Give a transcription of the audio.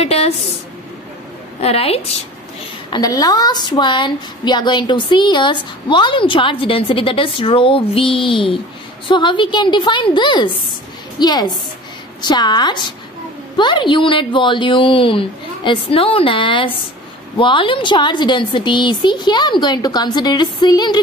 It is, right? And the last one we are going to see is volume charge density, that is rho V. So how we can define this? Yes, charge per unit volume is known as volume charge density. See, here I am going to consider a cylindrical.